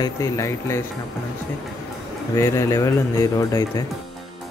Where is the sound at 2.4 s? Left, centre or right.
Centre.